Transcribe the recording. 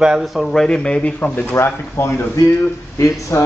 Values already, maybe from the graphic point of view. It's